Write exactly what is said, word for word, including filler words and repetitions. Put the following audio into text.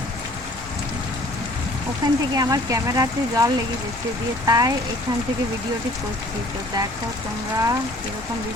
ওখান থেকে আমার ক্যামেরাতে জল লেগে যাচ্ছে, দিয়ে তাই এখান থেকে ভিডিওটি করছি। তো দেখো তোমরা কীরকম।